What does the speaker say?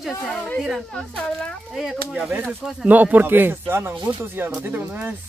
Se tiran cosas. Y a veces, no, porque a veces andan juntos y al ratito cuando es.